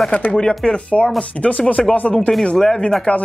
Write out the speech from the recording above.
Da categoria Performance. Então, se você gosta de um tênis leve na casa